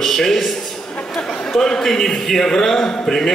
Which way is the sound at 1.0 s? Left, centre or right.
Centre.